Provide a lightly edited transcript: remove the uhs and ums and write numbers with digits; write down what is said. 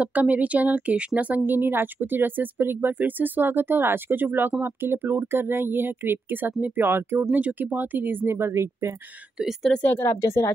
सबका मेरे चैनल कृष्णा संगीनी राजपूती ड्रेसेस पर एक बार फिर से स्वागत है। और आज का जो व्लॉग हम आपके लिए अपलोड कर रहे हैं ये है क्रेप के साथ में प्योर के ओढ़ने, जो कि बहुत ही रीजनेबल रेट पे है। तो इस तरह से अगर आप जैसे।